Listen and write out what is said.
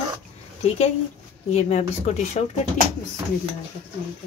ठीक है, ये मैं अब इसको डिश आउट करती हूँ। बिस्मिल्लाहिर्रहमानिर्रहीम।